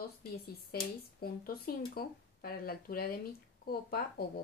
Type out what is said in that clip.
16.5 para la altura de mi copa o